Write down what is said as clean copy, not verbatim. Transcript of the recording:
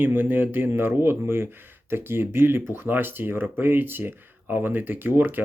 Ми не один народ, ми такі білі, пухнасті європейці, а вони такі орки.